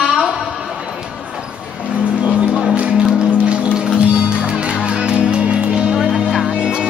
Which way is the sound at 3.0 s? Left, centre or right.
Right.